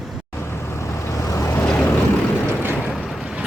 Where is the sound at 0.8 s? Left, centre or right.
Left.